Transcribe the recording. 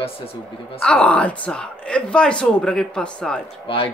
Passa subito, passa. Avanza! E vai sopra, che passaggio! Vai.